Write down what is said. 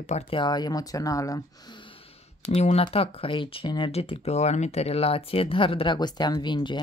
Partea emoțională. E un atac aici energetic pe o anumită relație, dar dragostea învinge.